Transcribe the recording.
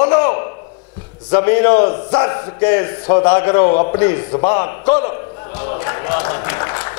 बोलो, ज़मीनो ज़र्फ के सौदागरों अपनी ज़ुबान खोलो।